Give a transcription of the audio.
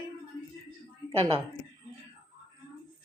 കണ്ടോ?